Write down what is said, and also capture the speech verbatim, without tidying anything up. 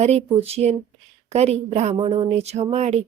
હરિપૂજન કરી બ્રાહ્મણોને જમાડી.